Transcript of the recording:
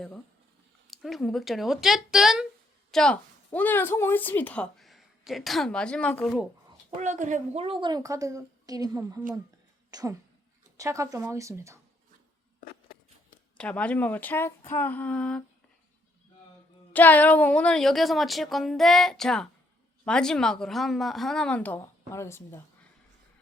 내가 3,900짜리. 어쨌든 자, 오늘은 성공했습니다. 일단 마지막으로 홀로그램 카드끼리만 한번 좀 찰칵 좀 하겠습니다. 자, 마지막으로 찰칵. 자, 여러분, 오늘은 여기에서 마칠 건데, 자, 마지막으로 하나만 더 말하겠습니다.